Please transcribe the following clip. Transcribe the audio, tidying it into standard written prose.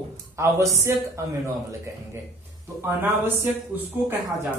आवश्यक अमीनो अम्ल कहेंगे। तो अनावश्यक उसको कहा जाता।